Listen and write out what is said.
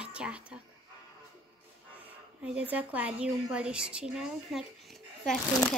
Látjátok. Majd az akváriumból is csinálunk, meg vettünk.